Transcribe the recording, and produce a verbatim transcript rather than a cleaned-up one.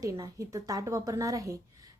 ना इथं ताट वापरणार आहे.